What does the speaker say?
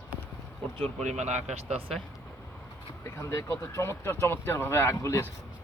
প্রচুর পরিমাণে আখ আসতেছে। এখান দিয়ে কত চমৎকার চমৎকার ভাবে আখগুলির।